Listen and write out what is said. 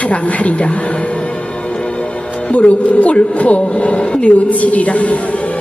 사랑하리라. 무릎 꿇고 뉘우치리라.